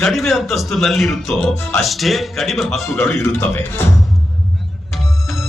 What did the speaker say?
ಕಡಿಮೆ ಅಂತಸ್ತಿನಲ್ಲಿರುತ್ತೋ ಅಷ್ಟೇ ಕಡಿಮೆ ಹಕ್ಕುಗಳು ಇರುತ್ತವೆ.